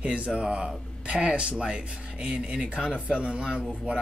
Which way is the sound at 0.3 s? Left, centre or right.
Right.